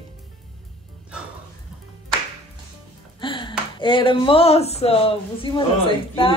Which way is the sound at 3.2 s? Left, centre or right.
Centre.